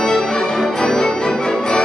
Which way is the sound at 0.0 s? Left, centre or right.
Centre.